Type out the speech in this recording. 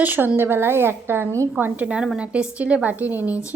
সন্ধেবেলায় একটা আমি কন্টেনার মানে একটা স্টিলের বাটি নিয়ে নিয়েছি।